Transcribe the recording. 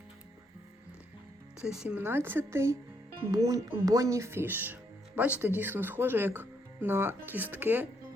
Це 17-й Bonny Fish. Бачите, дійсно схоже, як на кістки.